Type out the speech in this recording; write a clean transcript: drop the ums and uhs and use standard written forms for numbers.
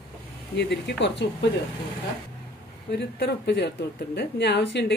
ഇനി ഇതിലേക്ക് കുറച്ച് ഉപ്പ് ചേർത്ത് കൊടുക്കാം. ഒരു ഇത്ര ഉപ്പ് ചേർത്ത് കൊടുത്തിട്ടുണ്ട്. ഇനി ആവശ്യമുണ്ടെങ്കിൽ